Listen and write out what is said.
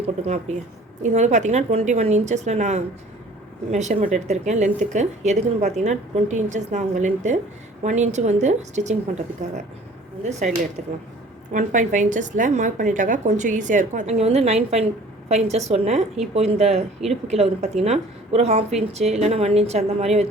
போட்டுக்கலாம் அப்படியே. இது வந்து பார்த்திங்கன்னா 21 இன்ச்சஸில் நான் மெஷர்மெண்ட் எடுத்திருக்கேன் லென்த்துக்கு. எதுக்குன்னு பார்த்தீங்கன்னா 20 இன்ச்சஸ் தான் உங்கள் லென்த்து. 1 இன்ச்சு வந்து ஸ்டிச்சிங் பண்ணுறதுக்காக வந்து சைடில் எடுத்துக்கலாம். 1.5 இன்ச்சஸில் மார்க் பண்ணிட்டாக்கா கொஞ்சம் ஈஸியாக இருக்கும். அங்கே வந்து 9.5 இன்ச்சஸ் சொன்னேன். இப்போது இந்த இடுப்பு கீழே வந்து பார்த்திங்கன்னா ஒரு ஹாஃப் இன்ச்சு இல்லைன்னா 1 இன்ச் அந்த மாதிரி.